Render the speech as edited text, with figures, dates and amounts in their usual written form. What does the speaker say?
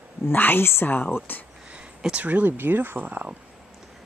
Nice out. It's really beautiful out.